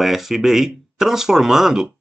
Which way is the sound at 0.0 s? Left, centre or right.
Centre.